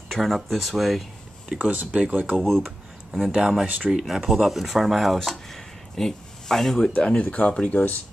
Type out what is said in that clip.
Turn up this way, it goes a big like a loop, and then down my street. And I pulled up in front of my house, and I knew the cop, but he goes,